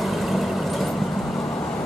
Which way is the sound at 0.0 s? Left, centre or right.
Centre.